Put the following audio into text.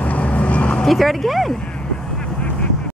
Can you throw it again?